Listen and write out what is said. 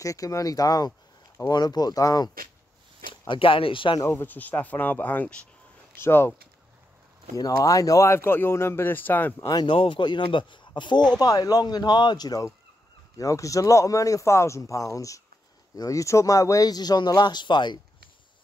Kicking money down. I want to put down. I'm getting it sent over to Stefan Albert Hanks. So, you know, I know I've got your number this time. I know I've got your number. I thought about it long and hard, you know. You know, because a lot of money, £1,000. You know, you took my wages on the last fight.